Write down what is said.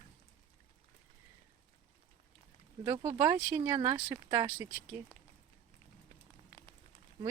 До побачення, наші пташечки.